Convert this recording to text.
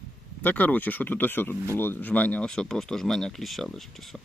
Та коротше, що тут ось тут було жменя, ось просто жменя кліща лежить. Ось.